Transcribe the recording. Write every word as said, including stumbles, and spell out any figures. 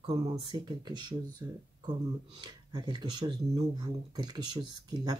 Commencer quelque chose comme quelque chose de nouveau, quelque chose qui l'a.